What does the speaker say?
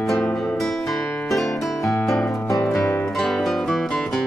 (no speech)